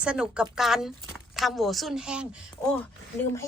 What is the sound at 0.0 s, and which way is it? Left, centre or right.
A woman's voice, centre.